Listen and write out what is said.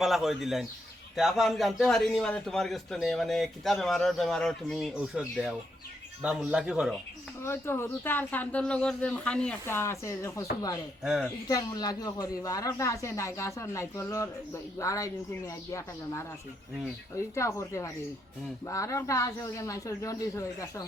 বালা করে দিলেন। তা আপা, আমি জানতে পারিনি মানে তোমার কাছ থেকে মানে কিতা বেমারর তুমি ঔষধ দেও বা মোল্লাকি করো? ওই তো হরুতার শান্তর লগর যে খানি একটা আছে যে কচু বাড়ে, ইটার মোল্লাকিও করি। বা আর একটা আছে নাই গাছর নাইকলর 2.5 দিন তুমি দিয়া একটা বেমার আছে, ওইটাও করতে পারি। বা আর একটা আছে ওই যে মানুষের জন্ডিস হয়ে গাছ।